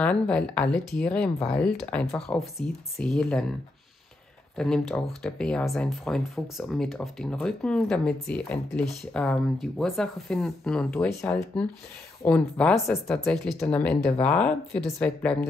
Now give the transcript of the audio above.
Weil alle Tiere im Wald einfach auf sie zählen. Dann nimmt auch der Bär seinen Freund Fuchs mit auf den Rücken, damit sie endlich die Ursache finden und durchhalten. Und was es tatsächlich dann am Ende war für das Wegbleiben